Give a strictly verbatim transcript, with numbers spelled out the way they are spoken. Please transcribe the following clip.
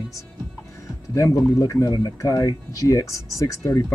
Today I'm going to be looking at a Nakai G X six thirty-five.